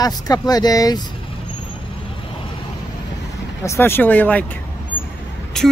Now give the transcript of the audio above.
Last couple of days, especially like 2